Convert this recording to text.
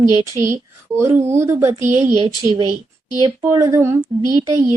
ஏற்றி ஒரு ஊதுபத்தியை ஏற்றி வை. எப்பொழுதும் வீட்டை.